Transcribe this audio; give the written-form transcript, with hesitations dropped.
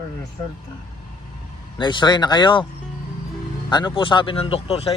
Resulta. Na-x-ray na kayo? Ano po sabi ng doktor sa